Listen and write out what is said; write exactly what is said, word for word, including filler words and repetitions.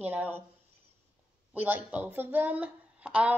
You know, we like both of them. Um,